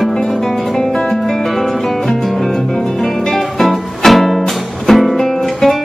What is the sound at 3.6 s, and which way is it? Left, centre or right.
Music, centre.